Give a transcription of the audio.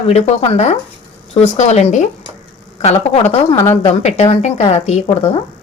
విడిపోకుండా చూసుకోవాలండి, కలపకూడదు. మనం దమ్ పెట్టామంటే ఇంకా తీయకూడదు.